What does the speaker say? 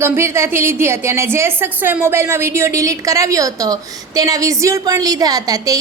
ગંભીરતાથી લીધી હતી અને જે શખ્સોએ મોબાઈલમાં વિડીયો ડિલીટ કરાવ્યો હતો તેના વિઝ્યુઅલ પણ લીધા હતા. તે.